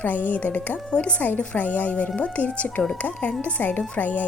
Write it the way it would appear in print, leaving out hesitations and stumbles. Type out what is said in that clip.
Fry ചെയ്തെടുക്കാം. ഒരു side fry ആയി വരുമ്പോൾ തിരിച്ചിട്ട് കൊടുക്കുക. രണ്ട് സൈഡും ഫ്രൈ ആയി.